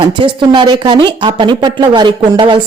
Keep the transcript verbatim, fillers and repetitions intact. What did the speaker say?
పనిచేస్తున్నారే కానీ ఆ పని పట్ల వారికి ఉండవలసిన.